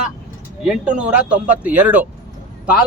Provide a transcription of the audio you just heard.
892.